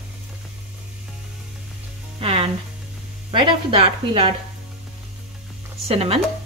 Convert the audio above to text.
And right after that, we'll add cinnamon.